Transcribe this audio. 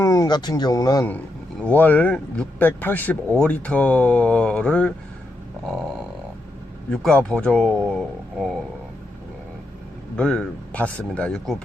같은 경우는 월 685리터를 유가 보조를 받습니다.